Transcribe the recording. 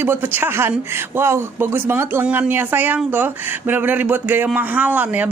Buat pecahan. Wow, bagus banget lengannya sayang tuh. Benar-benar dibuat gaya mahalan ya.